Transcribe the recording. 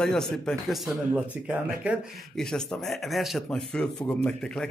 Nagyon szépen köszönöm, Lacikám, neked, és ezt a verset majd föl fogom nektek.